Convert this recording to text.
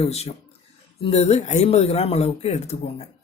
விஷயம். இந்த இது 50 கிராம் அளவுக்கு எடுத்துக்கோங்க.